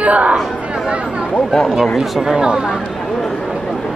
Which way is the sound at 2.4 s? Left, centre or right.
Right.